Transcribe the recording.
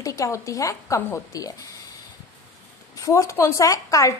क्या होती है, कम होती है। फोर्थ कौन सा है?